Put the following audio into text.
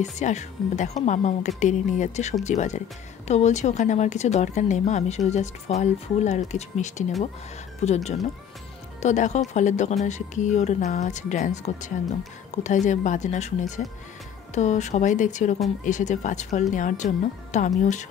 এসেছি। আর দেখো মামা আমাকে টেনে নিয়ে যাচ্ছে সবজি বাজারে। তো বলছি ওখানে আমার কিছু দরকার নেই মা, আমি শুধু জাস্ট ফল ফুল আর কিছু মিষ্টি নেব পুজোর জন্য। তো দেখো ফলের দোকানে এসে কী ওর নাচ ড্যান্স করছে একদম, কোথায় যে বাজনা শুনেছে। তো সবাই দেখছি ওরকম এসেছে পাঁচ ফল নেওয়ার জন্য। তো আমিও।